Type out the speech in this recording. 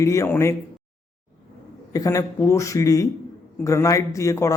সিঁড়ি অনেক, এখানে পুরো সিঁড়ি গ্রানাইট দিয়ে করা।